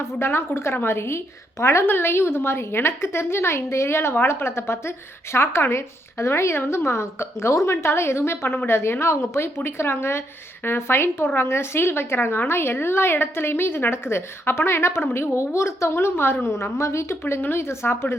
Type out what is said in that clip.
ஃபுட்டெல்லாம் கொடுக்குற மாதிரி பழங்கள்லையும் இது மாதிரி எனக்கு தெரிஞ்சு நான் இந்த ஏரியாவில் வாழைப்பழத்தை பார்த்து ஷாக் ஆனேன். அது மாதிரி இதை வந்து கவர்மெண்ட்டால் எதுவுமே பண்ண முடியாது. ஏன்னா அவங்க போய் பிடிக்கிறாங்க, ஃபைன் போடுறாங்க, சீல் வைக்கிறாங்க. ஆனால் எல்லா இடத்துலையுமே இது நடக்குது. அப்போனா என்ன பண்ண முடியும்? ஒவ்வொருத்தவங்களும் மாறணும். நம்ம வீட்டு பிள்ளைங்களும் இதை சாப்பிடுது.